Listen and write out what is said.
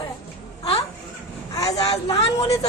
हा, आज आज लहान मुलीचं.